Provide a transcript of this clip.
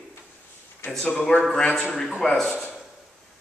And so the Lord grants her request.